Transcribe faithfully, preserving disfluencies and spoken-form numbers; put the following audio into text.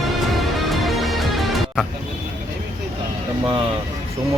ನಮ್ಮ ಶಿವಮೊಗ್ಗ.